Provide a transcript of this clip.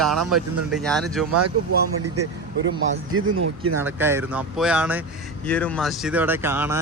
കാണാൻ പറ്റുന്നുണ്ട്. ഞാൻ ജുമാക്ക് പോകാൻ വേണ്ടിയിട്ട് ഒരു മസ്ജിദ് നോക്കി നടക്കായിരുന്നു. അപ്പോഴാണ് ഈ ഒരു മസ്ജിദ് ഇവിടെ കാണാൻ.